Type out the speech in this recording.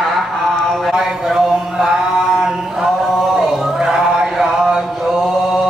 ไว้พรหมบานโท พระยาโย